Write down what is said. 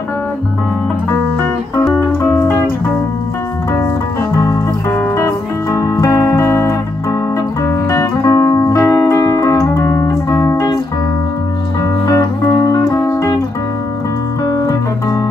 (no speech)